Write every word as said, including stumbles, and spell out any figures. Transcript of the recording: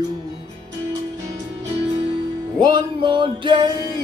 One more day.